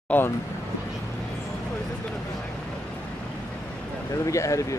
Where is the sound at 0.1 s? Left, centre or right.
Left.